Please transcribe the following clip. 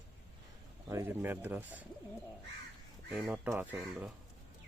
আর এই যে ম্যাদ্রাস, এই নটটাও আছে বন্ধুরা।